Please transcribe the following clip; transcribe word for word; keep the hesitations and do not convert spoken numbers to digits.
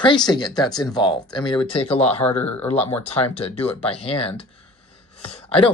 Tracing it that's involved. I mean, it would take a lot harder or a lot more time to do it by hand. I don't.